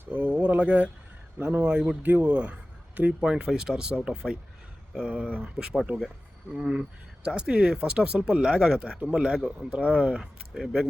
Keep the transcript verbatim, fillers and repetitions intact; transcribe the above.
So ಓವರಾಲಾಗೆ ನಾನು I would give three point five stars out of five ಪುಷ್ಪ ಟೂಗೆ. ಜಾಸ್ತಿ first half ಸ್ವಲ್ಪ lag ಆಗುತ್ತೆ, ತುಂಬ ಲ್ಯಾಗ್ ಒಂಥರ, ಬೇಗ.